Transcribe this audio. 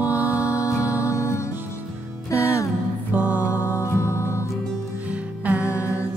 Watch them fall.